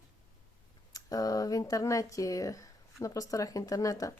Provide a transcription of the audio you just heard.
В інтернеті, на просторах інтернету.